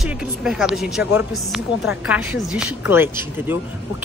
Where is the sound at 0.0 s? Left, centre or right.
Centre.